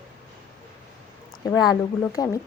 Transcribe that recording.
এবার আলুগুলোকে আমি